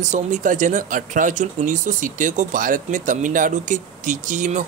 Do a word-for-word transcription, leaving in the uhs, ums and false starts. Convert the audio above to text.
स्वामी का जन्म अठारह जून उन्नीस सौ सत्तर को भारत में तमिलनाडु के त्रिची में।